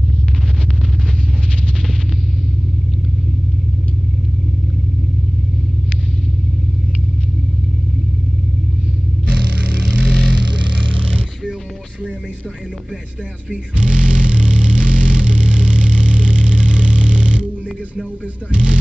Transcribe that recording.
Feel more slim, ain't stunting no bad style speed. Niggas know been stunting.